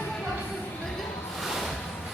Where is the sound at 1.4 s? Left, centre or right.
Centre.